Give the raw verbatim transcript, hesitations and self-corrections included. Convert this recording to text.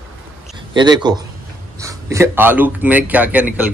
ये देखो, ये आलू में क्या क्या निकल।